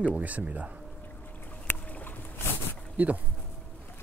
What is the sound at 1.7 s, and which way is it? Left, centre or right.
Boat, left.